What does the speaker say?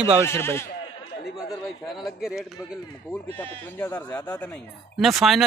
बावल शेर भाई। अली बहादुर भाई, फाइनल अगे रेट बगल मकबूल कितना 55,000 ज्यादा तो नहीं है। न फाइनल।